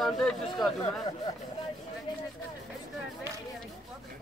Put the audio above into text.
Attendez jusqu'à demain.